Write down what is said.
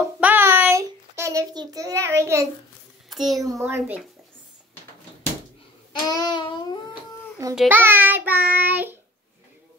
Bye. And if you do that, we're going to do more videos. And bye bye.